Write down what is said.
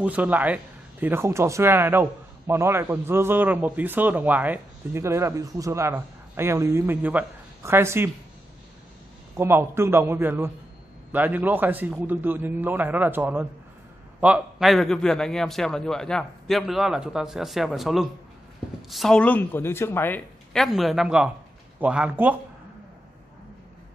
Phun sơn lại ấy, thì nó không tròn xoe này đâu, mà nó lại còn dơ dơ ra một tí sơn ở ngoài ấy, thì những cái đấy là bị phun sơn lại rồi. Anh em lưu ý mình như vậy. Khay sim có màu tương đồng với viền luôn. Đấy, những lỗ khay sim cũng tương tự, nhưng lỗ này rất là tròn luôn. Đó, ngay về cái viền anh em xem là như vậy nhá. Tiếp nữa là chúng ta sẽ xem về sau lưng. Sau lưng của những chiếc máy S10 5G của Hàn Quốc.